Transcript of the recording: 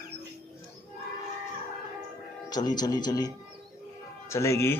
चली चली चली चलेगी।